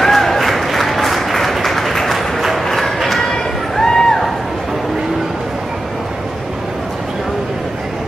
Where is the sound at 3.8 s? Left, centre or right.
Centre.